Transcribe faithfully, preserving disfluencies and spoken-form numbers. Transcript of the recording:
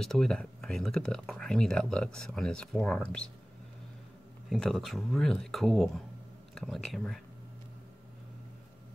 Just the way that, I mean, look at the grimy that looks on his forearms. I think that looks really cool. Come on, camera.